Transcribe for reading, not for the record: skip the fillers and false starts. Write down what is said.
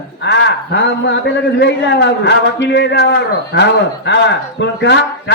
हा। हा, मग आपल्या लगेच वेळ जाय बाबू। हा, वकील वेळ जाय बाबू। हा। हा। पण का?